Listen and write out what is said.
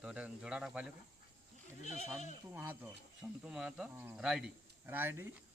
তো এটা জোড়াটা পাইল কি? এটা হচ্ছে শান্তু মাহাতো। সন্তু মাহাতো। হ্যাঁ। রাইডি। রায়ডি।